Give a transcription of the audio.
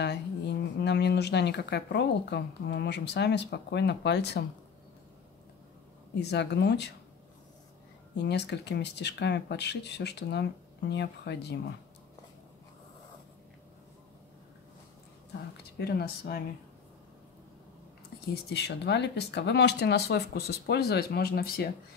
И нам не нужна никакая проволока. Мы можем сами спокойно пальцем изогнуть и несколькими стежками подшить все, что нам необходимо. Так, теперь у нас с вами есть еще два лепестка. Вы можете на свой вкус использовать, можно все.